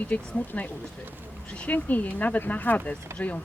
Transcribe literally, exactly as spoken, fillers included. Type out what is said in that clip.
Widzieć smutnej uczty. Przysięgnij jej nawet na Hades, że ją.